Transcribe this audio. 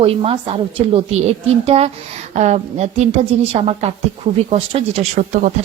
কই মাছ আর হচ্ছে লতি, এই তিনটা জিনিস আমার কাটতে খুবই কষ্ট, যেটা সত্য কথা।